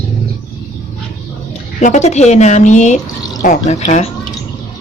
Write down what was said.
เราก็จะเทน้ำนี้ออกนะคะ